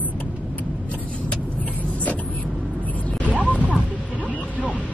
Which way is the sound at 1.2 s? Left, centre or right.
Left.